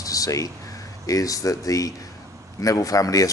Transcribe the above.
To see is that the Neville family.